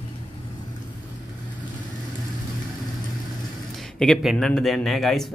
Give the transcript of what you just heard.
ඒකේ පෙන්වන්න දෙයක් නෑ ගයිස්.